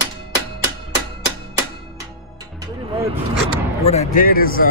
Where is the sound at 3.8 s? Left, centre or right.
Left.